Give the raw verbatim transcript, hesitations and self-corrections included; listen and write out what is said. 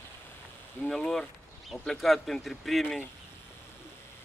Dumnealor au plecat printre primii.